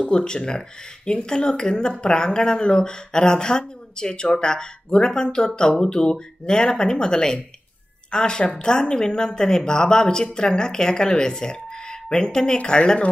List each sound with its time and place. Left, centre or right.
0.0 s speech: left